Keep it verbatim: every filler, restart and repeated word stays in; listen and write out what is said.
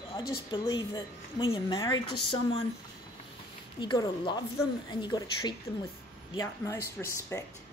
I just believe that when you're married to someone, you got to love them and you got to treat them with the utmost respect.